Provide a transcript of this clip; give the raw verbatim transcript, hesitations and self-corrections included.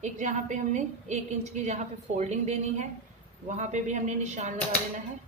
एक जहाँ पे हमने एक इंच की जहाँ पे फोल्डिंग देनी है वहाँ पे भी हमने निशान लगा देना है।